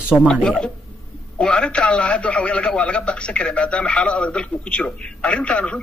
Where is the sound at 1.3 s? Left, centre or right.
Centre.